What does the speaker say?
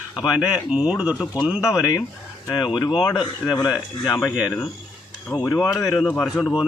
അപ്പോൾ അതിന്റെ മൂട് തൊട്ട് കൊണ്ട വരെയും ഒരുപാട് ഇതേപോലെ ജാമ്പയ്ക്കായിരുന്നു. അപ്പോൾ ഒരുപാട് പേര് വന്ന് പറിച്ചുകൊണ്ട് പോകുന്ന.